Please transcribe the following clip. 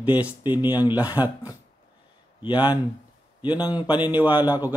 Destiny ang lahat. Yan. Yun ang paniniwala ko.